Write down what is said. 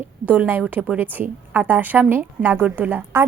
দোলনায় উঠে পড়েছি, আর তার সামনে নাগরদোলা। আর।